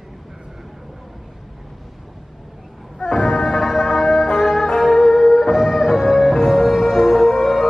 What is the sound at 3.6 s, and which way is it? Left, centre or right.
Music, centre.